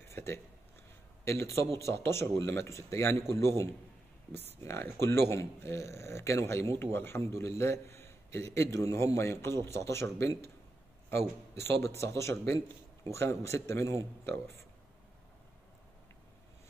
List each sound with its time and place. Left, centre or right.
0.1 s speech: left